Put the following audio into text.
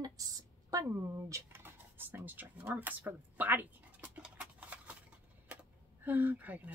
Sponge. This thing's ginormous for the body. I'm probably gonna